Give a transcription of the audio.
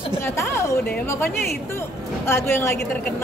Nggak tahu deh, pokoknya itu lagu yang lagi terkenal.